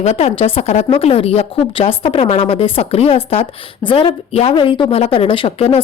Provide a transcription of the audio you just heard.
देवतांच्या सकारात्मक लहरी या खूप जास्त प्रमाणामध्ये सक्रिय असतात. जर यावेळी तुम्हाला करणं शक्य नसेल.